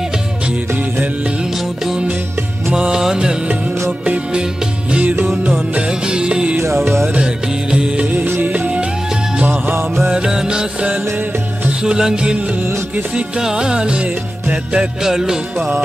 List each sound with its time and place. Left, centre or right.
2.7 s music: centre
4.0 s music: right
5.5 s music: centre
6.6 s music: right
7.7 s music: centre
10.0 s music: centre
13.4 s music: centre
15.0 s music: centre